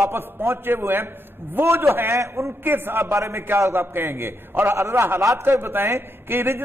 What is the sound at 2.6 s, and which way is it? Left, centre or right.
Speech, right.